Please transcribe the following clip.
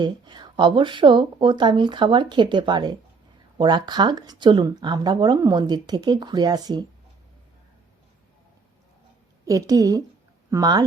অবশ্য ও তামিল খাবার খেতে পারে। ওরা খাক, চলুন আমরা বরং মন্দির থেকে ঘুরে আসি। এটি মা।